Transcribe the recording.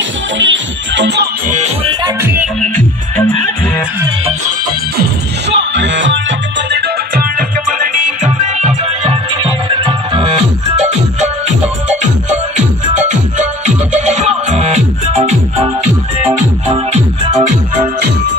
On the track.